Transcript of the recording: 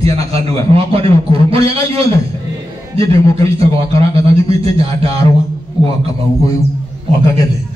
Na kanua. Rwakwa nĩ rũkũrũ. Mũrĩega inyuothe? Niĩ ndĩ mũkĩru njĩtagwo Wakaranga na nyumĩte Nyandarũa gwa Kamau ũyũ gwa Kang'ethe.